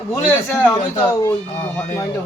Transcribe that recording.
ভুল হয়েছে, আমি তো ওই মানে।